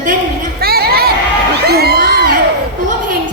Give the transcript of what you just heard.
เต้นไหมเนี่ย หนูว่าแล้วเพราะว่าเพลง